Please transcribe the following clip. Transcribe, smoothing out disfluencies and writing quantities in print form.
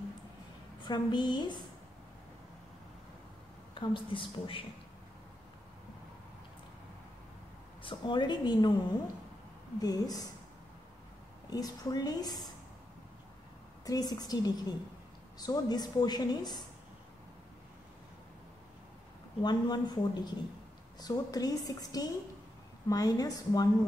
From B is comes this portion. So already we know this is full is 360 degree. So this portion is 114 degree. So 360 minus 1.